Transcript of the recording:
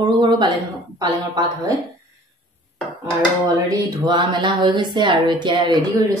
সৰু সৰু পালেঙৰ পাত হয় আৰু অলৰেডি ধোৱা মেলা হৈ গৈছে আৰু এতিয়া ৰেডি কৰি লৈছোঁ।